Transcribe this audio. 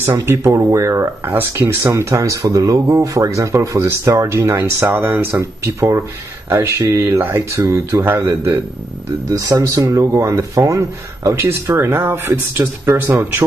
Some people were asking sometimes for the logo, for example, for the Star G9000, some people actually like to have the Samsung logo on the phone, which is fair enough. It's just a personal choice.